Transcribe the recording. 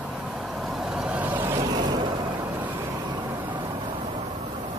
(no speech)